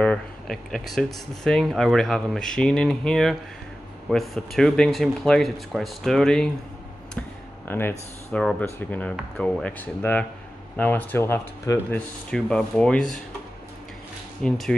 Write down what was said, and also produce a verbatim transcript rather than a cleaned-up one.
Exits the thing. I already have a machine in here with the tubings in place. It's quite sturdy, and it's they're obviously gonna go exit there. Now I still have to put these two bad boys into.